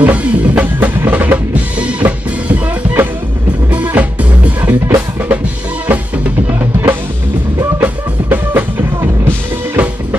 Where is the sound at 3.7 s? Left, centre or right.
Right.